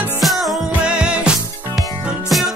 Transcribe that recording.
Some way until.